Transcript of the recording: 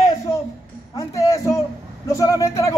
Ante eso, no solamente la